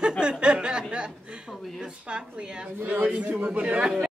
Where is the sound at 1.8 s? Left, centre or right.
Centre.